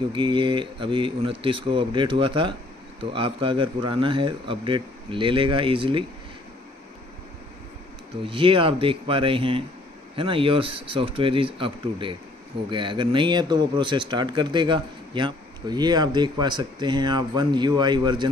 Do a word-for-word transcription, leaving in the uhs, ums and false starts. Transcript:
क्योंकि ये अभी उनतीस को अपडेट हुआ था, तो आपका अगर पुराना है अपडेट ले लेगा ईजिली। तो ये आप देख पा रहे हैं, है ना, your software is up to date हो गया। अगर नहीं है तो वो प्रोसेस स्टार्ट कर देगा यहाँ। तो ये आप देख पा सकते हैं, आप one you I version.